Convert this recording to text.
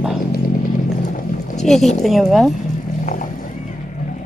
Kikita niyo ba?